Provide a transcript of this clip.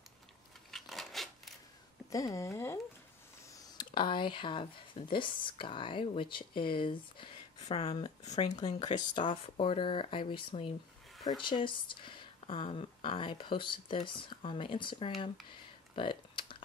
Then I have this guy, which is from Franklin Christoph order I recently purchased. I posted this on my Instagram, but